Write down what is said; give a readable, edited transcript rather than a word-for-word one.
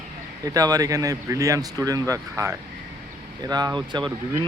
এটা আবার এখানে ব্রিলিয়ান্ট স্টুডেন্টরা খায়। এরা হচ্ছে আবার বিভিন্ন।